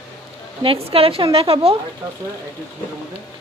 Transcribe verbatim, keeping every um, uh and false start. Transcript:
Next collection দেখাবো। আরেকটা আছে একই ফুলের মধ্যে।